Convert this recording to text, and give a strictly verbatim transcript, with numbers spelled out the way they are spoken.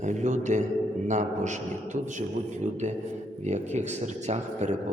Люди набожні, тут живуть люди, в яких серцях перебувають.